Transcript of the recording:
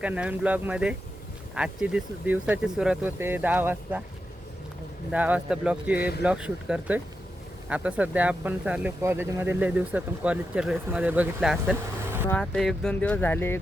एका नवीन ब्लॉगमध्ये. आजची दिवसाची सुरुवात होते 10 वाजता. 10 वाजता ब्लॉग शूट करतोय. आता सध्या आपण चाललो कॉलेजमध्ये. लय दिवसातून कॉलेजच्या ड्रेसमध्ये बघितलं असेल. मग आता एक दोन दिवस झाले.